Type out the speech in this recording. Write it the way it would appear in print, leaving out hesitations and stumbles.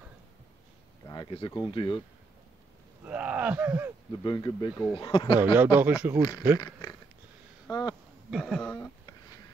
Kijk eens, daar komt hij hoor. De bunkerbikkel. Nou, jouw dag is weer goed, hè?